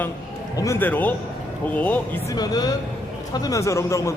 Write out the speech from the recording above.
없는 대로 보고 있으면은 찾으면서 여러분들 한번.